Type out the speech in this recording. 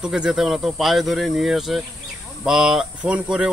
তোকে যেতে হবে না, তো পায়ে ধরে নিয়ে এসে বা ফোন করে।